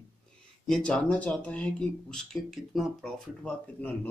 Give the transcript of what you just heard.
ये जानना चाहता है कि उसके कितना प्रॉफिट हुआ, कितना।